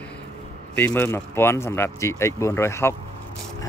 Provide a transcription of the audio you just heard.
21,000សម្រាប់ GX 460។